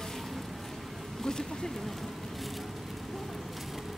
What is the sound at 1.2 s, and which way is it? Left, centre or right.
Speech, centre.